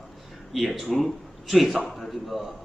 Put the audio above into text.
也从最早的这个。